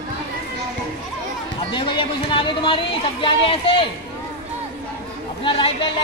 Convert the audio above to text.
अब देखो ये पोजीशन आ गई तुम्हारी, सबके आगे ऐसे अपना राइट।